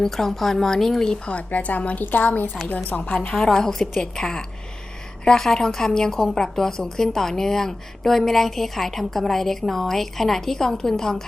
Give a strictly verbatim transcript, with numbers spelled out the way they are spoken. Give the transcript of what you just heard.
ครองพร Morning Report ประจำวันที่ เก้า เมษายน สองพันห้าร้อยหกสิบเจ็ด ค่ะ ราคาทองคำยังคงปรับตัวสูงขึ้นต่อเนื่อง โดยมีแรงเทขายทำกำไรเล็กน้อย ขณะที่กองทุนทอง